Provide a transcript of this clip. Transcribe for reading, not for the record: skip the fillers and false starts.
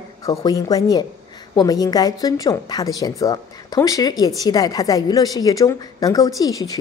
和婚姻观念。我们应该尊重她的选择，同时也期待她在娱乐事业中能够继续取。